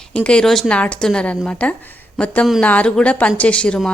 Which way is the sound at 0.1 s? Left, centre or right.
Centre.